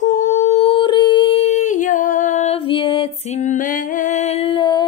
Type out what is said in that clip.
Bucuria vieții mele.